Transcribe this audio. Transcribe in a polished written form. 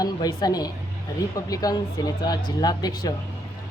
बैसाने, Republican सेनेचा जिल्हाध्यक्ष.